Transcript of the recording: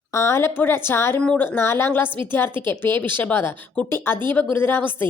ആലപ്പുഴ ചാരുംമൂട് നാലാം ക്ലാസ് വിദ്യാർത്ഥിക്ക് പേവിഷബാധ. കുട്ടി അതീവ ഗുരുതരാവസ്ഥയിൽ.